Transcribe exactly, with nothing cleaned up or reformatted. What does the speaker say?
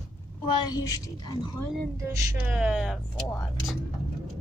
Weil hier steht ein holländisches Wort.